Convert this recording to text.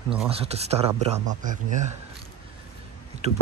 No, to stara brama pewnie. I tu